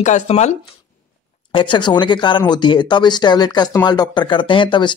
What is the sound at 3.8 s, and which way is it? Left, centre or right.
Speech, left.